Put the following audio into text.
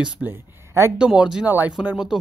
Display, একদম original আইফোনের মতো।